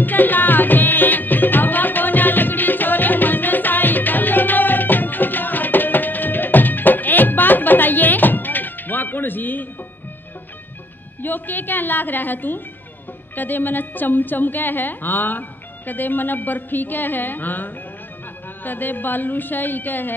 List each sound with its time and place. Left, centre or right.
0.0 s music: left
11.2 s a woman's voice: left